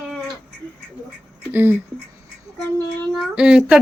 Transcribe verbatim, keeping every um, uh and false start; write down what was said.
ఉమ్. ఇక్కడ.